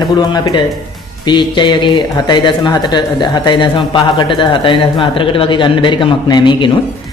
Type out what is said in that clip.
පුළුවන් අපිට PHI එකේ 7.7ට 7.5කට 7.4කට වගේ ගන්න බැරි කමක් නෑ මේකෙනුත්.